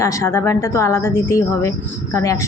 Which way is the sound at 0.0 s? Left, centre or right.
Centre.